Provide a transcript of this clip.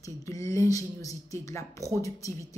De l'ingéniosité, de la productivité.